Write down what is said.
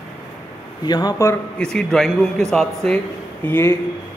यहाँ पर इसी ड्राइंग रूम के साथ से ये।